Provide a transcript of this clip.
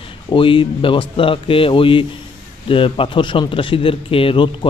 ওই ব্যবস্থাকে, ওই পাথর সন্ত্রাসীদেরকে রোধ।